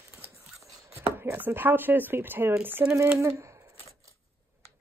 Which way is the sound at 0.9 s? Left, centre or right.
Right.